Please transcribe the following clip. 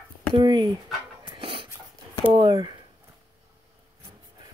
3, 4.